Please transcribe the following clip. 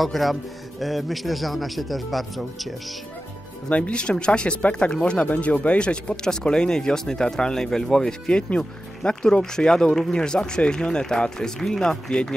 Program. Myślę, że ona się też bardzo ucieszy. W najbliższym czasie spektakl można będzie obejrzeć podczas kolejnej wiosny teatralnej we Lwowie w kwietniu, na którą przyjadą również zaprzyjaźnione teatry z Wilna, Wiednia.